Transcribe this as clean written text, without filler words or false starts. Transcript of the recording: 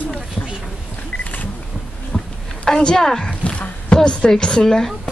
Anca, postojk syna.